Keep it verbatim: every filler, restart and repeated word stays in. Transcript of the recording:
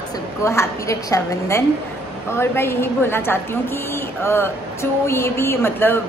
सबको हैप्पी रक्षाबंधन। और मैं यही बोलना चाहती हूँ कि जो ये भी मतलब।